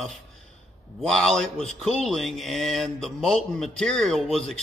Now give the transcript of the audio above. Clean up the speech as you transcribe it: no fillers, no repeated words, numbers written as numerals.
while it was cooling and the molten material was